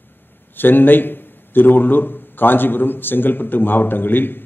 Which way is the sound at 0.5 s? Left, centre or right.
Left.